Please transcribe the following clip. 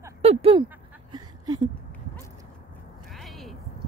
Boom, boom. Nice.